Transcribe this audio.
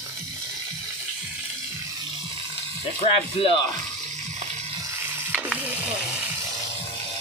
The crab claw.